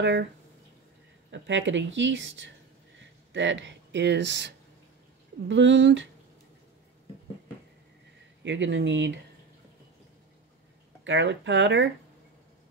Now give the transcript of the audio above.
A packet of yeast that is bloomed. You're going to need garlic powder.